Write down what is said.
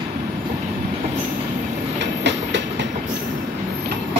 (no speech)